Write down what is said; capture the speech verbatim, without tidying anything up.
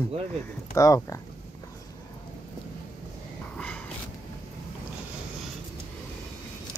तब का।